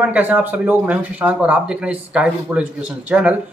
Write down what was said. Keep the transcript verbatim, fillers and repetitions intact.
कैसे हैं आप सभी लोग, मैं हूं शशांक और आप देख रहे हैं sky Gurukul education channel.